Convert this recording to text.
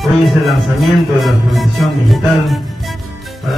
Hoy es el lanzamiento de la alfabetización digital. Para